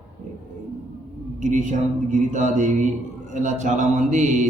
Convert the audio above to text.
గిరితాదేవి, ఇలా చాలామంది.